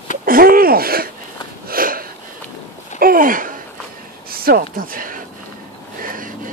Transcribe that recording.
Satans.